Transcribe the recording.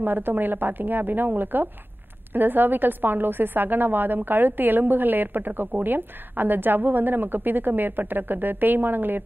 மருத்துவமனையில் பார்த்தீங்க அப்படின்னா உங்களுக்கு இந்த சர்விக்கல் ஸ்பான்டிலோசிஸ், சகனவாதம், கழுத்து எலும்புகள் ஏற்பட்டிருக்கக்கூடிய அந்த ஜவ்வு வந்து நமக்கு பிதுக்கம் ஏற்பட்டிருக்குது, தேய்மானங்கள்.